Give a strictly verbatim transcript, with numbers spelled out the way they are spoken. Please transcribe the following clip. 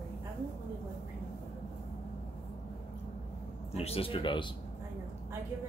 I don't really like peanut butter though. Your sister does. I know. I give it.